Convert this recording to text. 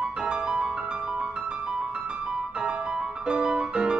(no speech)